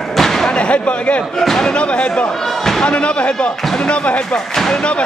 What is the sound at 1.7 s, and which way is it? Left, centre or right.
A man's voice, left.